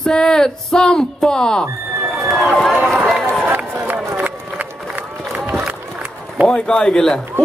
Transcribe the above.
Samppa! Moi kaikille!